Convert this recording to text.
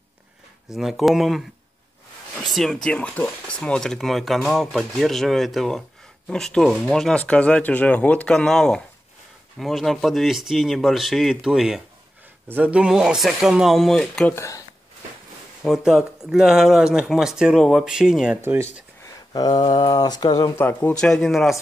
знакомым, всем тем, кто смотрит мой канал, поддерживает его. Ну что, можно сказать, уже год каналу. Можно подвести небольшие итоги. Задумывался канал мой как вот так для гаражных мастеров общения. То есть, скажем так, лучше один раз.